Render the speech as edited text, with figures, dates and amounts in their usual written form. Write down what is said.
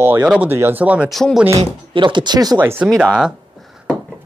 여러분들이 연습하면 충분히 이렇게 칠 수가 있습니다.